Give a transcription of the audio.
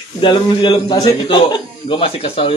Di dalam tasnya. Gitu gue masih kesel.